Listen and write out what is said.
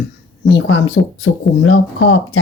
มีความสุขสุขุมรอบคอบ